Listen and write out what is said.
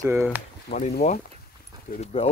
Malinois. De